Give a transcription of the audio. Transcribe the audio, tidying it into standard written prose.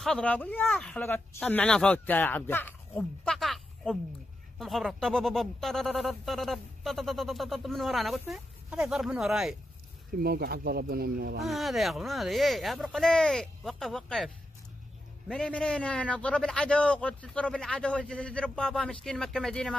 خضراء. أقول يا حلقت. سمعنا صوت يا عبده. قب قب هم خبرة طب طب من ورانا. قلت هذا يضرب من وراي. في موقع ضربنا من ورانا. هذا يا أخي هذا إيه يا برقلي، وقف وقف. مري مري أنا ضرب العدو. قلت تضرب العدو، تضرب بابا مسكين مكة مدينة.